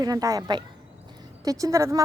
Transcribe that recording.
ఆ అబ్బాయి. తెచ్చిన తర్వాత మా